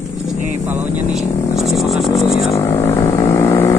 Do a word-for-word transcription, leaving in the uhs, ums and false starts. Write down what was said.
Nih palaunya nih, kita kasih makan dulu ya.